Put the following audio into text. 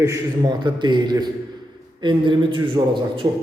500 manata deyilir. Endirimi cüzi olacaq. Çox.